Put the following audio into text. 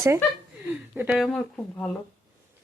এটাই আমার খুব ভালো।